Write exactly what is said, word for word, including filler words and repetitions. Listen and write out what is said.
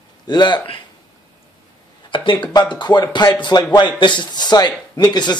Look. I think about the quarter pipe, it's like, right, this is the sight. Niggas is